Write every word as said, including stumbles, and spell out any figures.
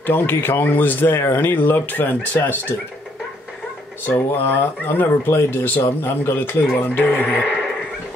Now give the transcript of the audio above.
Donkey Kong was there, and he looked fantastic. So uh, I've never played this, so I haven't got a clue what I'm doing here.